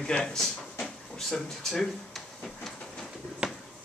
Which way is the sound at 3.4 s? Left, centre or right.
Centre.